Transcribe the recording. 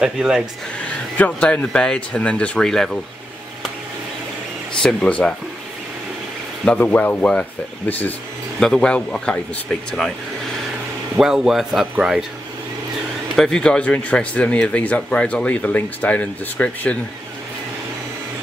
Your legs. Drop down the bed and then just re-level. Simple as that. Another well worth it. This is another well, I can't even speak tonight. Well worth upgrade. But if you guys are interested in any of these upgrades, I'll leave the links down in the description.